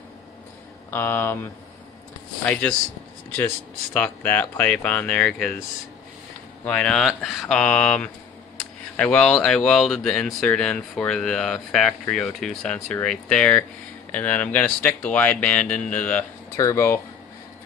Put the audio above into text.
I just stuck that pipe on there because why not? I welded the insert in for the factory O2 sensor right there, and then I'm going to stick the wideband into the turbo.